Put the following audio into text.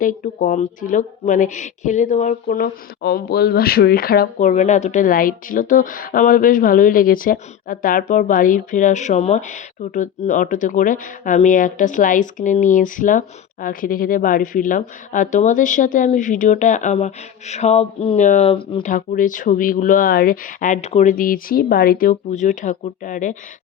একটু কম ছিল, মানে খেলে তোমার কোনো অম্বল বা শরীর খারাপ করবে না, এতটা লাইট ছিল, তো আমার বেশ ভালোই লেগেছে। আর তারপর বাড়ি ফেরার সময় টোটো অটোতে করে আমি একটা স্লাইস কিনে নিয়েছিলাম আর খেতে খেতে বাড়ি ফিরলাম। আর তোমাদের সাথে আমি ভিডিওটা আমার সব ঠাকুরের ছবিগুলো আর অ্যাড করে দিয়েছি, বাড়িতেও পুজো ঠাকুরটা আরে।